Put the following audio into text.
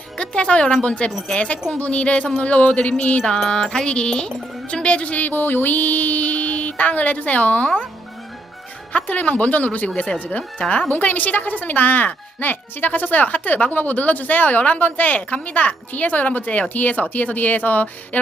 끝에서 11번째 분께 새콩분이를 선물로 드립니다. 달리기 준비해주시고 요이 땅을 해주세요. 하트를 막 먼저 누르시고 계세요 지금. 자, 몽크림이 시작하셨습니다. 네, 시작하셨어요. 하트 마구마구 눌러주세요. 11번째 갑니다. 뒤에서 11번째예요. 뒤에서 뒤에서 뒤에서.